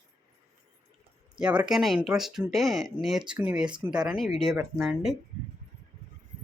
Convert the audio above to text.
ఎవరికైనా ఇంట్రెస్ట్ ఉంటే నేర్చుకుని వేసుకుంటారని వీడియో పెడుతున్నానండి.